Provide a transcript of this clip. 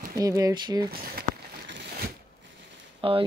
ये बेडशीट और।